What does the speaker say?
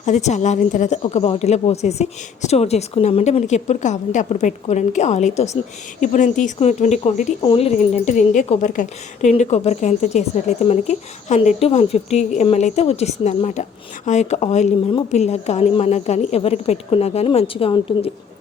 అది చల్లారిన తర్వాత ఒక బాటిల్లో పోసేసి స్టోర్ చేసుకున్నామంటే మనకి ఎప్పుడు కావాలంటే అప్పుడు పెట్టుకోవడానికి ఆయిల్ అయితే వస్తుంది. ఇప్పుడు నేను తీసుకున్నటువంటి క్వాంటిటీ ఓన్లీ 2 అంటే రెండే కొబ్బరికాయలు, 2 కొబ్బరికాయలతో చేసినట్లయితే మనకి 100 to 150 ml అయితే వచ్చేస్తుంది అనమాట. ఆ యొక్క ఆయిల్ని మనము పిల్లలకు కానీ మనకు కానీ ఎవరికి పెట్టుకున్నా కానీ మంచిగా ఉంటుంది.